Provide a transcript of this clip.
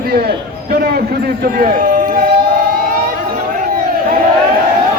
দিয়ে জনাব সুদীপ দিয়ে।